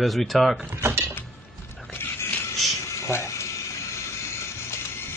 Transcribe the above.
As we talk. Okay. Shh. Quiet.